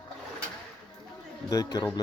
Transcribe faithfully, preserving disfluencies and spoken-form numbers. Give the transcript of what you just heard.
Деякі роблять.